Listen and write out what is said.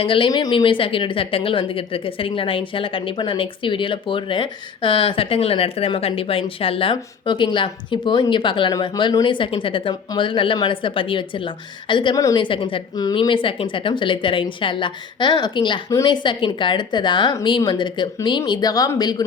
சட்டங்கள்லையுமே மீமை சாக்கினுடைய சட்டங்கள் வந்துக்கிட்டு இருக்குது. சரிங்களா? நான் இன்ஷால்லா கண்டிப்பாக நான் நெக்ஸ்ட் வீடியோவில் போடுறேன். சட்டங்களை நடத்துகிறேன் கண்டிப்பாக இன்ஷால்லா. ஓகேங்களா? இப்போது இங்கே பார்க்கலாம். நம்ம முதல்ல நூனை சாக்கின் சட்டத்தை முதல்ல நல்ல மனசில் பதிய வச்சிடலாம். அதுக்கப்புறமா நூனை சாக்கின் மீமை சாக்கின் சட்டம் சொல்லித்தரேன் இன்ஷால்லா. ஓகேங்களா? நூனை சாக்கினுக்கு அடுத்ததான் மீம் வந்திருக்கு. Meme இதகாம் bill.